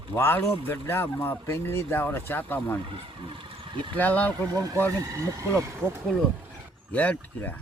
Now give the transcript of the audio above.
వాడు బిడ్డ మా పెళ్లి దేవర చేతామనిపిస్తుంది. ఇట్లా వెళ్ళాలి కొనుక్కొని ముక్కులో పొక్కులు ఏంటికిరా.